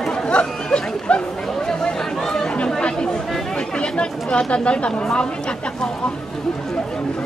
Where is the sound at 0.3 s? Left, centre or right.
Left.